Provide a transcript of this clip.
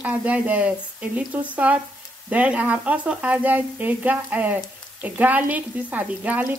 Added a little salt. Then I have also added a garlic. These are the garlic.